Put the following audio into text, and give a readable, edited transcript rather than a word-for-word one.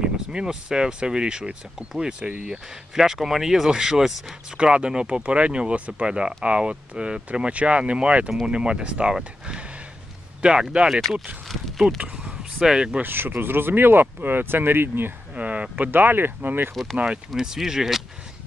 Мінус. Мінус — це все вирішується, купується і є. Фляжка в мене є, залишилась з вкраденого попереднього велосипеда, а от тримача немає, тому нема де ставити. Так, далі. Тут все, якби, що тут зрозуміло, це не рідні педалі, на них от навіть вони свіжі геть.